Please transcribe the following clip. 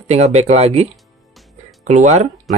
Tinggal back lagi, keluar. Nah,